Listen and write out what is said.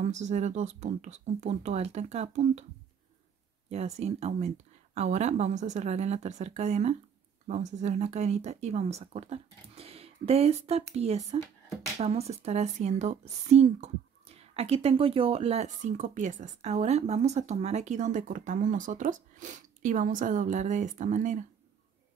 Vamos a hacer dos puntos, un punto alto en cada punto, ya sin aumento. Ahora vamos a cerrar en la tercera cadena, vamos a hacer una cadenita y vamos a cortar. De esta pieza vamos a estar haciendo 5. Aquí tengo yo las 5 piezas. Ahora vamos a tomar aquí donde cortamos nosotros y vamos a doblar de esta manera.